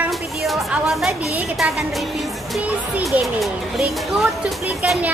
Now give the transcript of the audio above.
Video awal tadi kita akan review PC gaming. Berikut cuplikannya.